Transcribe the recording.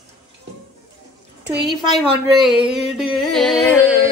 2500.